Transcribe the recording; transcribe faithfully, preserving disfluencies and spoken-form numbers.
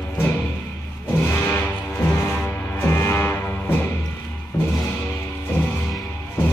(no speech)